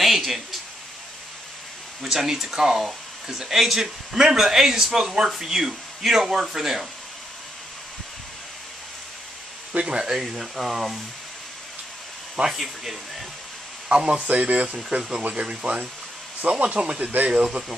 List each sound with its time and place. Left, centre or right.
0.0 s a sound: centre
2.0 s speech: centre
9.8 s speech: right
10.0 s speech: centre
12.4 s speech: centre
13.8 s speech: right
15.0 s speech: centre